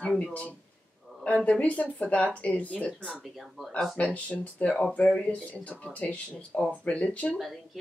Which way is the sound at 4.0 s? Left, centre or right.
Left.